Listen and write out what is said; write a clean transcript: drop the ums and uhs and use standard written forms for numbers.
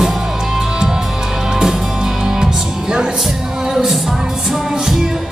See, everything looks fine from here.